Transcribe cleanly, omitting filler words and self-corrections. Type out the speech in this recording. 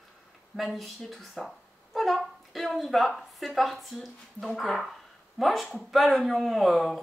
Magnifier tout ça. Voilà, et on y va, c'est parti. Donc moi je coupe pas l'oignon.